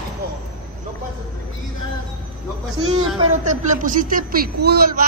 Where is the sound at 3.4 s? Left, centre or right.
Right.